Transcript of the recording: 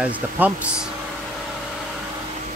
Has the pumps.